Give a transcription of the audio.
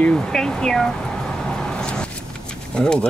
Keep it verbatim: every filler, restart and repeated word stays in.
Thank you. Well,